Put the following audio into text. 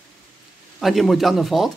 An die moderne Fahrt.